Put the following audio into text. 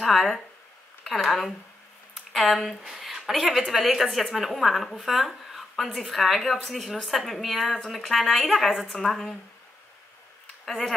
Total. Keine Ahnung. Und ich habe jetzt überlegt, dass ich jetzt meine Oma anrufe und sie frage, ob sie nicht Lust hat, mit mir so eine kleine AIDA-Reise zu machen. Weil sie hat